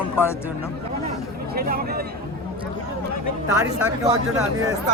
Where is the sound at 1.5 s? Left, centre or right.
Right.